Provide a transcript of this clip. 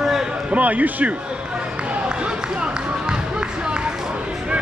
Come on, you shoot. Good shot, good shot.